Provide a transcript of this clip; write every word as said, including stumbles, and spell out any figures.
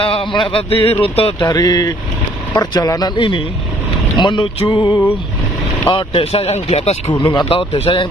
Melewati rute dari perjalanan ini menuju uh, desa yang di atas gunung atau desa yang